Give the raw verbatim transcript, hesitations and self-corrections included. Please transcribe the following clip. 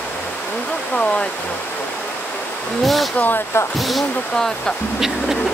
喉乾いちゃった。喉乾いた。喉乾いた。